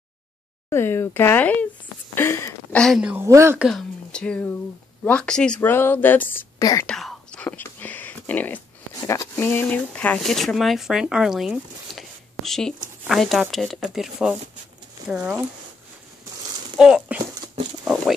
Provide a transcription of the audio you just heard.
Hello guys, and welcome to Roxy's World of Spirit Dolls. Anyways, I got me a new package from my friend Arlene. I adopted a beautiful girl. Oh wait.